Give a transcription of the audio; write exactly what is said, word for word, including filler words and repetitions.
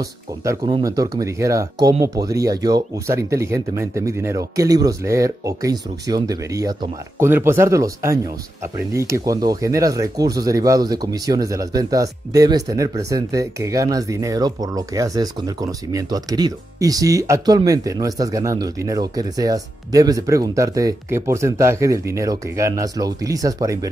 Contar con un mentor que me dijera cómo podría yo usar inteligentemente mi dinero, qué libros leer o qué instrucción debería tomar. Con el pasar de los años, aprendí que cuando generas recursos derivados de comisiones de las ventas, debes tener presente que ganas dinero por lo que haces con el conocimiento adquirido. Y si actualmente no estás ganando el dinero que deseas, debes de preguntarte qué porcentaje del dinero que ganas lo utilizas para invertir.